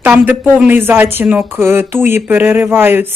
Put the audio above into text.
Там, де повний затінок, туї перериваються.